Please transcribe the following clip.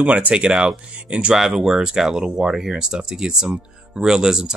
We want to take it out and drive it where it's got a little water here and stuff to get some realism.